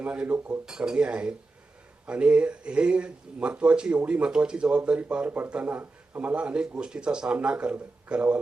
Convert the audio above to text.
करणारे लोक खूप कमी आहेत आणि हे एवढी महत्त्वाची जबाबदारी पार पडताना आम्हाला अनेक गोष्टीचा सामना करावा.